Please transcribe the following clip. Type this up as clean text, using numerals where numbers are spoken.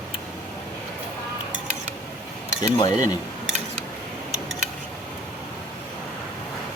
เห็นบ่อยเลยนี่